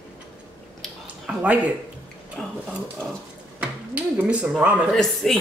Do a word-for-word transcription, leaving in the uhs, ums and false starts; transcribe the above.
I like it. Oh, oh, oh. Mm, give me some ramen. Let's see.